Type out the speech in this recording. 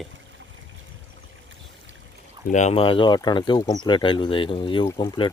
એટલે આમાં જો અટાણ કેવું કમ્પ્લીટ આવેલું જાય, એવું કમ્પ્લીટ.